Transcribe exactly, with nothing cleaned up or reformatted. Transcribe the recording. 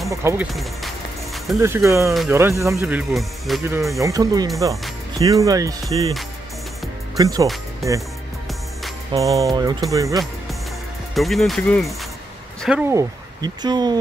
한번 가보겠습니다. 현재 시간 열한 시 삼십일 분, 여기는 영천동입니다. 기흥 아이씨 근처, 예. 어, 영천동이고요. 여기는 지금 새로 입주